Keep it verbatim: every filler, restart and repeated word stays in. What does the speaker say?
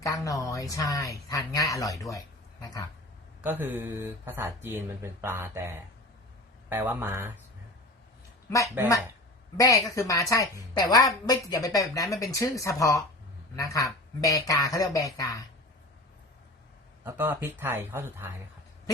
ก้างน้อยใช่ ทานง่ายอร่อยด้วยนะครับ ก็คือภาษาจีนมันเป็นปลาแต่ แปลว่าม้าใช่ไหม ไม่ แบ้ ไม่แบ้ก็คือม้าใช่ แต่ว่าไม่อย่าไปแปลแบบนั้นมันเป็นชื่อเฉพาะนะครับ แบกาเขาเรียกแบกา แล้วก็พริกไทยข้อสุดท้ายนะครับ